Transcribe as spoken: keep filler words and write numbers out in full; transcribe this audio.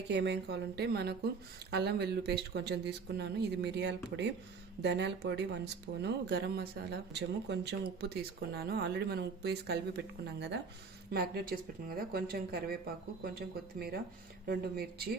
ఏమేం కావాలంటే మనకు అల్లం వెల్లుల్లి పేస్ట్ కొంచెం తీసుకున్నాను. ఇది మిరియాల పొడి, ధనియాల పొడి వన్ స్పూను, గరం మసాలా కొంచెము, కొంచెం ఉప్పు తీసుకున్నాను. ఆల్రెడీ మనం ఉప్పు వేసి కలిపి పెట్టుకున్నాం కదా, మ్యాగ్నేట్ చేసి పెట్టుకున్నాం కదా. కొంచెం కరివేపాకు, కొంచెం కొత్తిమీర, రెండు మిర్చి.